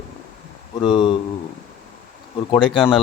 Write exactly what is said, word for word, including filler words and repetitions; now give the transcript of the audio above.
ஒரு ஒரு கொடைக்கானல்.